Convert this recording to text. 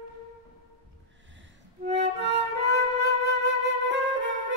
(no speech)